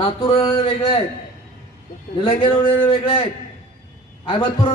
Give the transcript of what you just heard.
लातूर वेगळे आहेत, निलंग्याला वेगळे आहेत, अहमदपूर.